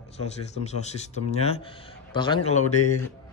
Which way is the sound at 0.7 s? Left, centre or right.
Left.